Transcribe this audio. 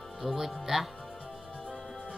どこ行った？